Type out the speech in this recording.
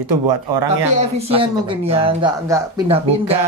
Itu buat orang Tapi yang efisien mungkin ya, nggak pindah-pindah.